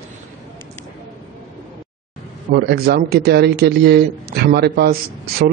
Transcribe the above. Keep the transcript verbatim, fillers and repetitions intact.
और एग्ज़ाम की तैयारी के लिए हमारे पास।